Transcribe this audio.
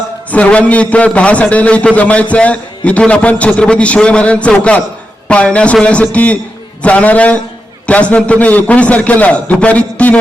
सर्वांनी इथं 10:30ला इथं जमायचं आहे. इथून आपण छत्रपती शिवाजी महाराज चौकात पाळण्या सोहळ्यासाठी जाणार आहे. त्याचनंतर 19 तारखेला दुपारी 3.